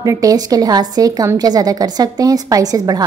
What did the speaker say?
अपने टेस्ट के लिहाज से कम या ज़्यादा कर सकते हैं, स्पाइसेस बढ़ा।